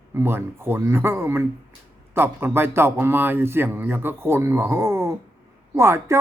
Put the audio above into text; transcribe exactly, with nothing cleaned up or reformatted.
เหมือนคน มัน ตอบกันไปตอบกันมาเสียงอย่างก็คนว่ะโอ้ ว่าเจ้า